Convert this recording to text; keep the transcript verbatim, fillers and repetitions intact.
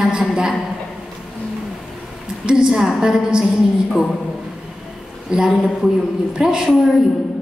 Handa dun sa, para dun sa hiningi ko. Lalo na po yung, yung pressure, yung